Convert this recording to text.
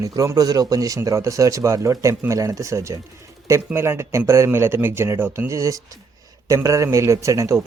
Chrome browser open చేసిన తర్వాత search బార్లో టెంప్ మెయిల్ అని అయితే సెర్చ్ చేయండి. టెంప్ మెయిల్ అంటే టెంపరీ మెయిల్ అయితే మీకు జనరేట్ అవుతుంది. Just temporary mail website అయితే ఓపెన్.